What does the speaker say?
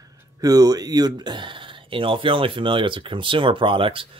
who you'd, you know, if you're only familiar with the consumer products,